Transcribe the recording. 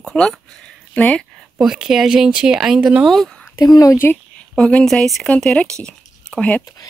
Né? Porque a gente ainda não terminou de organizar esse canteiro aqui, correto?